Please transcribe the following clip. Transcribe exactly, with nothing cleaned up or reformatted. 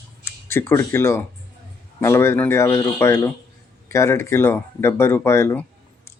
చిక్కుడు కిలో నలభై ఐదు నుండి యాభై ఐదు రూపాయలు. క్యారెట్ కిలో డెబ్బై రూపాయలు.